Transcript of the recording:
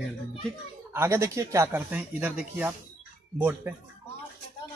घेर देंगे, ठीक। आगे देखिए क्या करते हैं, इधर देखिए आप बोर्ड पे।